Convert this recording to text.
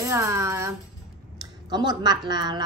Có một mặt là.